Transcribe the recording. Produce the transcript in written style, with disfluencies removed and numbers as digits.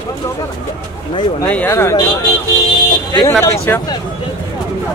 नहीं यार, देखना पीछे।